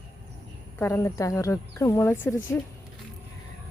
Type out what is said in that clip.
பறந்துட்டாங்க, ரெக்க முளைச்சிருச்சு.